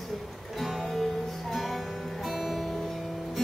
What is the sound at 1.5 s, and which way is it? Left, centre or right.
Music, centre.